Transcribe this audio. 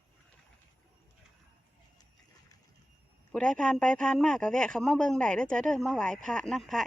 ผู้ใดผ่านไปผ่านมาก็แวะเขามาเบิ่งได้เด้อจ้าเด้อมาไหว้พระนะพระ